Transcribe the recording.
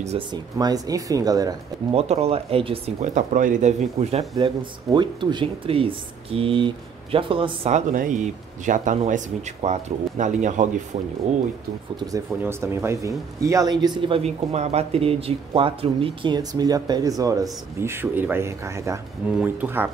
Assim. Mas enfim, galera, o Motorola Edge 50 Pro ele deve vir com o Snapdragon 8 Gen 3, que já foi lançado, né, e já tá no S24, na linha ROG Phone 8, futuro Zenfone 11 também vai vir. E além disso, ele vai vir com uma bateria de 4.500 mAh. Bicho, ele vai recarregar muito rápido.